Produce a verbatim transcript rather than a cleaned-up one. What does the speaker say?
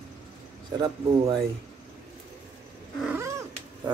Sarap buhay.